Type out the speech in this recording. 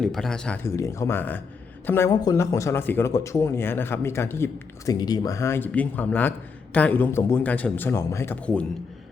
หรือพระราชาถือเหรียญเข้ามาทำนายว่าคนรักของชาวราศีกรกฎช่วงนี้นะครับมีการที่หยิบสิ่งดีๆมาให้หยิบยื่นความรัก การอุดมสมบูรณ์การเฉลิมฉลองมาให้กับคุณ